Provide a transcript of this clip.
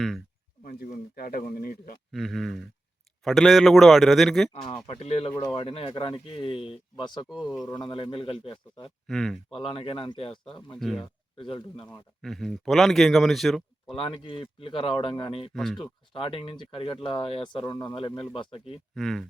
మంచిగా ఉంది, తేటగా ఉంది, నీట్గా. ఫర్టిలైజర్లు కూడా వాడిరా దీనికి? ఫర్టిలైజర్లు కూడా వాడిన ఎకరానికి బస్సకు 200 ml కలిపేస్తా సార్. పొలానికైనా అంతే వేస్తా, మంచిగా రిజల్ట్ ఉంది అనమాట. పొలానికి ఏం గమనించారు? పొలానికి పిలక రావడం కానీ ఫస్ట్ స్టార్టింగ్ నుంచి కరిగట్ల వేస్తా 200 ml బస్తాకి.